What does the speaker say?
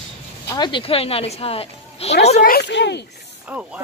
I heard the curry not as hot. What is the rice cakes? Oh, wow.